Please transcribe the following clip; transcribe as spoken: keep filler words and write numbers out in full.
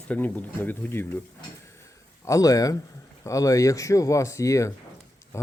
Остальні будуть на відгодівлю. Але, але якщо у вас є